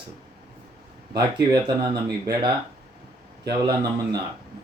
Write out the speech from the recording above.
ಬಾಕಿ ವೇತನ ನಮಗೆ ಬೇಡ, ಕೇವಲ ನಮ್ಮನ್ನು.